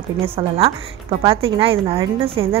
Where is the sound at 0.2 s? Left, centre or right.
Right.